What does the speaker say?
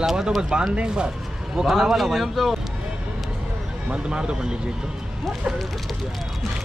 कलावा तो बस बांध दें एक बार। वो कलावा लो भाई। हम तो मंत्र मार दो पंडित जी एकदम।